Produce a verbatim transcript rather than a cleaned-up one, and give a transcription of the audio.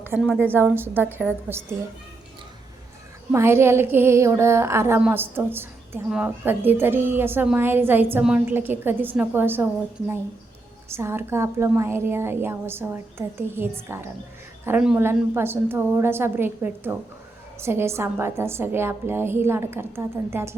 गोठ्यांमध्ये जाऊनसुद्धा खेळत बसते. माहेरी आलं की हे एवढं आराम असतोच, त्यामुळं कधीतरी असं माहेरी जायचं म्हटलं की कधीच नको असं होत नाही. सारखं आपलं माहेर या यावंसं वाटतं, ते हेच कारण. कारण मुलांपासून थोडासा ब्रेक भेटतो, सगळे सांभाळतात, सगळे आपल्याही लाड करतात आणि त्यातल्या.